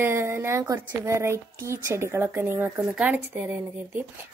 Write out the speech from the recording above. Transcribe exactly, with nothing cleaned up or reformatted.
ഞാൻ കുറച്ച് വെറൈറ്റി ചെടികളൊക്കെ നിങ്ങൾക്കൊന്ന് കാണിച്ചു തരാമെന്ന് കരുതി.